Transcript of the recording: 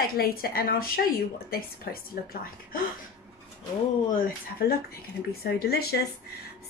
Back later and I'll show you what they're supposed to look like. Oh, let's have a look. They're going to be so delicious.